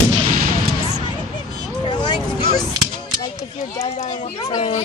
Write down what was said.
Like if you're dead, I want. So.